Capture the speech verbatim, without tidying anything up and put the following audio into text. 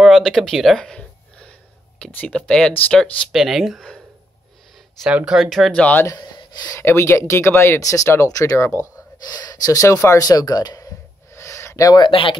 On the computer. You can see the fan start spinning. Sound card turns on, and we get Gigabyte Insist on Ultra Durable. So, so far, so good. Now we're at the Hack.